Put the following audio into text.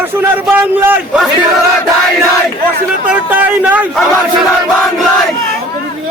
সোনার বাংলায় অশ্লীলতার ঠাঁই নাই। অশ্লীলতার ঠাঁই নাই। আমার সোনার বাংলায়।